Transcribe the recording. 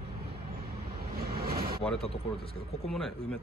割れたところですけど、ここもね、埋め